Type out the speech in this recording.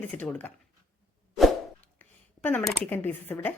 തിരിച്ചിട്ട് കൊടുക്കാം. ഇപ്പം നമ്മുടെ ചിക്കൻ പീസസ് ഇവിടെ